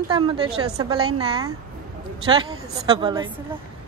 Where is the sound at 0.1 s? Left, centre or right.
Centre.